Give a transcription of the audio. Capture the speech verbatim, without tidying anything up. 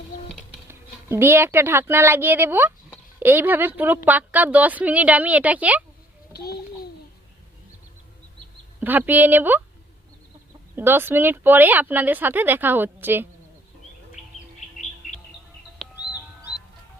দিয়ে একটা ঢাকনা লাগিয়ে দেব। এইভাবে পুরো পাক্কা দশ মিনিট আমি এটাকে ভাপিয়ে নেব। দশ মিনিট পরে আপনাদের সাথে দেখা হচ্ছে।